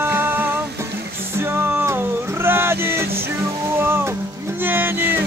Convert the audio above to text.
Все, ради чего мне не